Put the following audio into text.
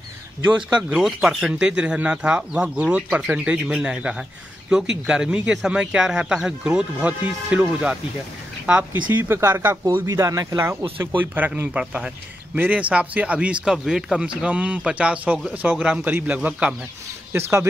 जो इसका growth percentage रहना था वह ग्रोथ परसेंटेज मिल नहीं रहा है, क्योंकि गर्मी के समय क्या रहता है, ग्रोथ बहुत ही स्लो हो जाती है। आप किसी भी प्रकार का कोई भी दाना खिलाएं उससे कोई फ़र्क नहीं पड़ता है। मेरे हिसाब से अभी इसका वेट कम से कम 50-100 ग्राम करीब लगभग कम है। इसका।